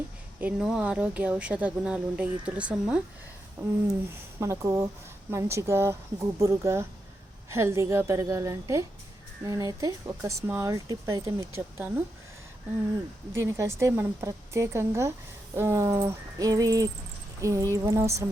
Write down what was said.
ఎన్నో ఆరోగ్య ఔషధ గుణాలు ఉండే ఈ తులసమ్మ మనకు మంచిగా గుబురుగా హెల్తీగా పెరగాలంటే నేనైతే ఒక స్మాల్ టిప్ అయితే మీకు చెప్తాను. దీనికైతే మనం ప్రత్యేకంగా ఏవి ఇవ్వనవసరం.